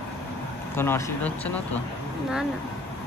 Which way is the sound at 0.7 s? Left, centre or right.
Centre.